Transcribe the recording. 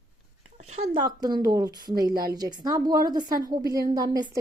Kendi aklının doğrultusunda ilerleyeceksin. Ha bu arada sen hobilerinden, meslek